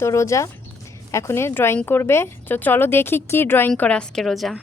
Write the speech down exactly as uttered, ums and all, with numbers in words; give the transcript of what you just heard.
তো রোজা এখনই ড্রয়িং করবে। তো চলো দেখি কি ড্রয়িং করে আজকে রোজা।